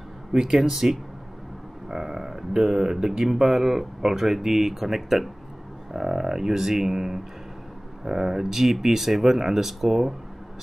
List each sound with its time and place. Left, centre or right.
0.3 s speech: centre
5.9 s speech: centre